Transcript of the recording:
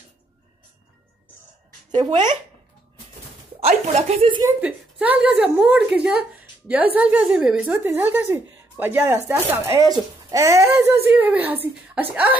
¿Se fue? Ay, por acá se siente. Sálgase, amor, que ya sálgase, bebesote, sálgase. Vaya, hasta eso. Eso sí, bebé, así, así. ¡Ay!